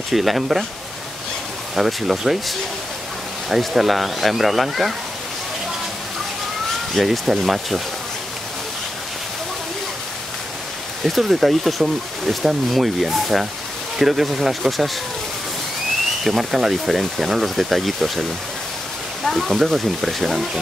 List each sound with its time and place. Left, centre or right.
0.1 s speech: centre
1.8 s speech: centre
2.3 s speech: centre
3.4 s speech: centre
7.0 s speech: centre
11.1 s speech: centre
16.3 s speech: centre
19.2 s speech: centre